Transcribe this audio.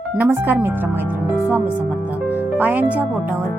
नमस्कार मित्रमैत्रिणी, स्वामी समर्थ. पायांच्या बोटावर.